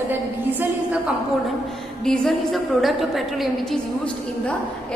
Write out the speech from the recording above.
That diesel is the component, diesel is the product of petroleum which is used in the